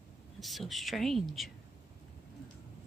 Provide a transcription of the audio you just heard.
That's so strange.